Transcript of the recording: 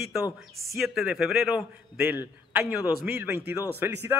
7 de febrero del año 2022. ¡Felicidades!